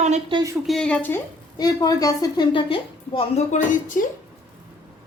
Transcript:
অনেকটাই শুকিয়ে গেছে। এরপর গ্যাসের ফ্লেমটাকে বন্ধ করে দিচ্ছি।